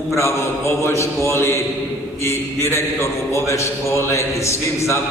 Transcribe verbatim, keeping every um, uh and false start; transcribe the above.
Upravo ovoj školi i direktoru ove škole i svim zaposlenima.